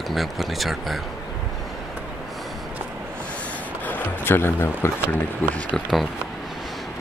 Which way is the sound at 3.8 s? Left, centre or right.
Left.